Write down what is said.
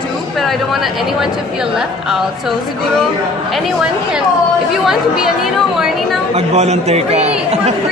Too, but I don't want anyone to feel left out. So siguro anyone can, if you want to be a ninong or ninang, Mag-volunteer ka. Free, for.